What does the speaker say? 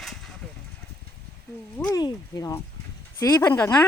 อุ้ยพี่น้อง สีเพิ่นก็งา